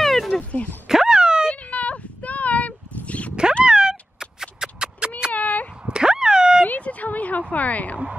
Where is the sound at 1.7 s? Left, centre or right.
Left.